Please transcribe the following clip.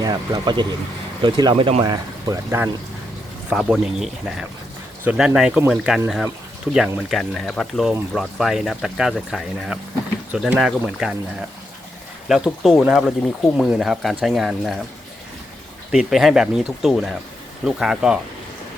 ครับเราก็จะเห็นโดยที่เราไม่ต้องมาเปิดด้าน ฝาบนอย่างนี้นะครับ ส่วนด้านในก็เหมือนกันนะครับ ทุกอย่างเหมือนกันนะครับพัดลมหลอดไฟนะครับตะกร้าใส่ไข่นะครับ ส่วนด้านหน้าก็เหมือนกันนะครับ แล้วทุกตู้นะครับ เราจะมีคู่มือนะครับ การใช้งานนะครับ ติดไปให้แบบนี้ทุกตู้นะครับ ลูกค้าก็